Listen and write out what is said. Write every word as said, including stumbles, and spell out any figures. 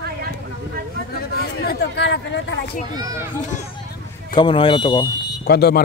No toca la pelota a la chica. ¿Cómo no? Ya lo tocó. ¿Cuánto marcó?